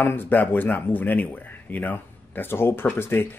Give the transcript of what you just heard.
This bad boy's not moving anywhere, you know? That's the whole purpose they